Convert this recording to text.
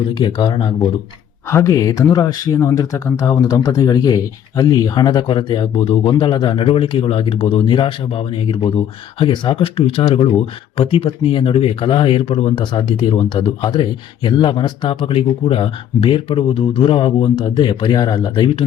ಕಾರಣ ಆಗ್ಬೋದು. ಹಾಗೆ ಧನುರಾಶಿಯನ್ನು ಹೊಂದಿರತಕ್ಕಂತಹ ಒಂದು ದಂಪತಿಗಳಿಗೆ ಅಲ್ಲಿ ಹಣದ ಕೊರತೆ ಆಗ್ಬೋದು, ಗೊಂದಲದ ನಡವಳಿಕೆಗಳಾಗಿರ್ಬೋದು, ನಿರಾಶಾ ಭಾವನೆ ಆಗಿರ್ಬೋದು, ಹಾಗೆ ಸಾಕಷ್ಟು ವಿಚಾರಗಳು ಪತಿ ಪತ್ನಿಯ ನಡುವೆ ಕಲಹ ಏರ್ಪಡುವಂಥ ಸಾಧ್ಯತೆ ಇರುವಂಥದ್ದು. ಆದರೆ ಎಲ್ಲ ಮನಸ್ತಾಪಗಳಿಗೂ ಕೂಡ ಬೇರ್ಪಡುವುದು, ದೂರವಾಗುವಂಥದ್ದೇ ಪರಿಹಾರ ಅಲ್ಲ. ದಯವಿಟ್ಟು.